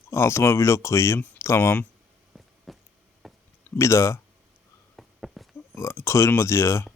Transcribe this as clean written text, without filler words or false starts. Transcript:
Altıma blok koyayım. Tamam. Bir daha. Koyulmadı ya.